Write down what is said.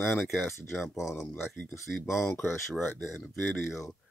Atlanta cats to jump on them. Like you can see Bonecrusher right there in the video.